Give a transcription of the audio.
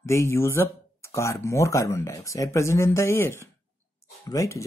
They use up more carbon dioxide present in the air, right?